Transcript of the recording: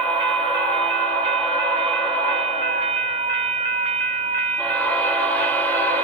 (no speech)